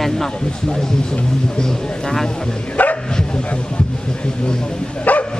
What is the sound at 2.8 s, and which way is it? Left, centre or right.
Dog, left.